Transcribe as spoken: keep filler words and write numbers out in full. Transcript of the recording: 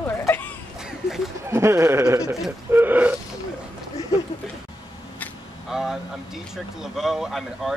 Uh, I'm Dietrich Laveau. I'm an artist.